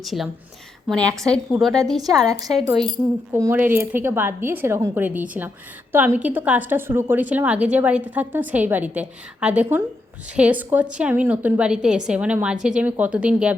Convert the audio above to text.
দিয়েছিলাম, মানে এক সাইড পুরোটা দিয়েছি আর এক সাইড ওই কোমরের ইয়ে থেকে বাদ দিয়ে সেরকম করে দিয়েছিলাম। তো আমি কিন্তু কাজটা শুরু করেছিলাম আগে যে বাড়িতে থাকতাম সেই বাড়িতে, আর দেখুন শেষ করছি আমি নতুন বাড়িতে এসে, মানে মাঝে যে আমি কতদিন গ্যাপ।